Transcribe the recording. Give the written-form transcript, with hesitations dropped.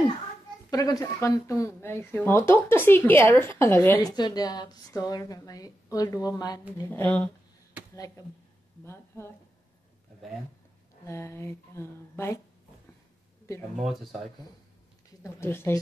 Pero kung sa kantong ay si Oh, talk to Siki. Aron na I to the store, my old woman, Oh. like a A van? Like a bike. A motorcycle? Motorcycle.